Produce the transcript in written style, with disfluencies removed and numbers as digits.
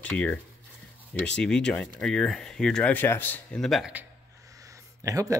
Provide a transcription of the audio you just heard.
to your CV joint or your drive shafts in the back. I hope that